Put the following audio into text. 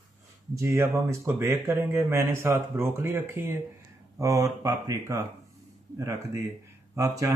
जी अब हम इसको बेक करेंगे। मैंने साथ ब्रोकली रखी है और पाप्रिका रख दी है। आप चाहें।